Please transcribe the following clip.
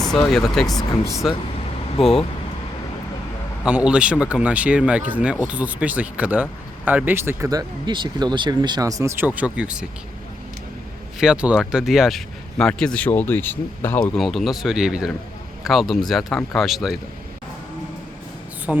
Ya da tek sıkıntısı bu. Ama ulaşım bakımından şehir merkezine 30-35 dakikada, her 5 dakikada bir şekilde ulaşabilme şansınız çok çok yüksek. Fiyat olarak da diğer merkez dışı olduğu için daha uygun olduğunu da söyleyebilirim. Kaldığımız yer tam karşıdaydı. Son.